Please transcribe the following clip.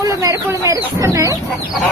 మెరుపులు మెరుస్తున్నాయి.